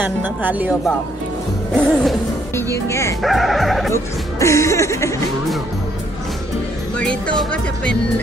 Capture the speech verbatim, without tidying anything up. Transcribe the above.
กันนะคะเรียวบอก You get? Oops. Burrito. บริโต้ก็จะเป็น